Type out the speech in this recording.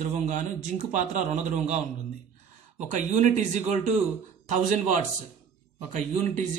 ధ్రువంగాను, zinc పాత్ర రుణ ధ్రువంగా ఉంటుంది. ఒక unit is equal to 1000 watts. ఒక యూనిట్ is